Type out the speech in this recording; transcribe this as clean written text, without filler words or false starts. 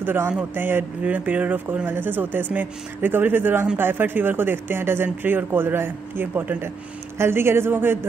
दौरान होते हैं या during period of कॉन्वेलेसेंस होते हैं। इसमें रिकवरी फेज दौरान हम टाइफाइड फीवर को देखते हैं, डायसेंट्री और कॉलरा है, ये इंपॉर्टेंट है। हेल्दी कैरियर्स के।